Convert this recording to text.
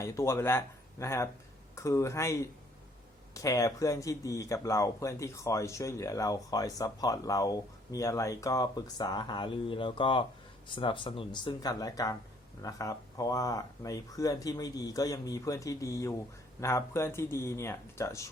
ตัวไปแล้วนะครับ คือให้ แคร์เพื่อนที่ดีกับเราเพื่อนที่คอยช่วยเหลือเราคอย support เรามีอะไรก็ปรึกษาหารือแล้วก็สนับสนุนซึ่งกันและกันนะครับ เพราะว่าในเพื่อนที่ไม่ดีก็ยังมีเพื่อนที่ดีอยู่นะครับ เพื่อนที่ดีเนี่ยจะ